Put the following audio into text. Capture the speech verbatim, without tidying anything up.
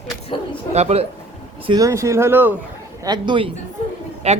তারপরে সৃজনশীল হলো এক দুই এক।